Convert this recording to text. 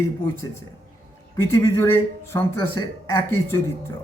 পৌঁছেছে। পৃথিবী জুড়ে সন্ত্রাসের একই চরিত্র।